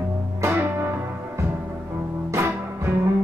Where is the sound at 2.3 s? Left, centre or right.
Right.